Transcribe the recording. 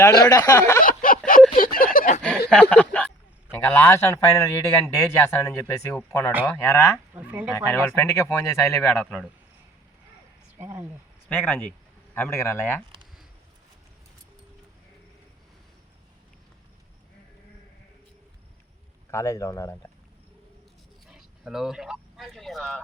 ఇంకా last and final ఈడు కానీ డేర్ చేస్తానని చెప్పేసి ఒప్పుకున్నాడు. ఎరా, కానీ వాళ్ళ ఫ్రెండ్కే ఫోన్ చేసి I love అడుగుతున్నాడు. స్పీకర్ అంజీ అమ్మడికి రాలయా? కాలేజీలో ఉన్నాడంట. హలో.